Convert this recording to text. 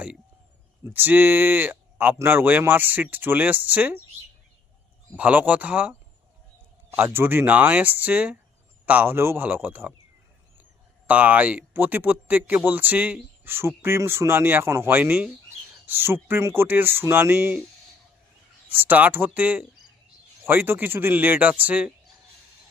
যে আপনার OMR sheet চলে এসছে, ভালো কথা, আর যদি না এসছে তাহলেও ভালো কথা। তাই প্রত্যেককে বলছি, সুপ্রিম শুনানি এখন হয়নি। সুপ্রিম কোর্টের শুনানি স্টার্ট হতে হয়তো কিছুদিন লেট আছে।